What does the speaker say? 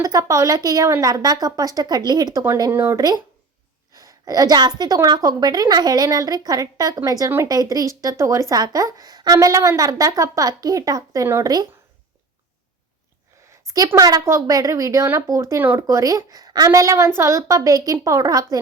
ಒಂದು ಕಪ್ ಅವಲಕ್ಕಿಗೆ ಒಂದು ಅರ್ಧ ಕಪ್ ಅಷ್ಟು ಕಡ್ಲಿ ಹಿಟ್ಟು ತೊಗೊಂಡೇನಿ ನೋಡ್ರಿ. ಜಾಸ್ತಿ ತೊಗೊಳಕ್ಕೆ ಹೋಗ್ಬೇಡ್ರಿ, ನಾ ಹೇಳೇನಲ್ರಿ, ಕರೆಕ್ಟಾಗಿ ಮೆಜರ್ಮೆಂಟ್ ಐತ್ರಿ, ಇಷ್ಟ ತೊಗೋರಿ ಸಾಕು. ಆಮೇಲೆ ಒಂದು ಅರ್ಧ ಕಪ್ ಅಕ್ಕಿ ಹಿಟ್ಟು ಹಾಕ್ತೇನೆ ನೋಡ್ರಿ. ಸ್ಕಿಪ್ ಮಾಡಕ್ಕೆ ಹೋಗಬೇಡ್ರಿ, ವಿಡಿಯೋನ ಪೂರ್ತಿ ನೋಡ್ಕೋರಿ. ಆಮೇಲೆ ಒಂದು ಸ್ವಲ್ಪ ಬೇಕಿಂಗ್ ಪೌಡ್ರ್ ಹಾಕ್ತೇನೆ.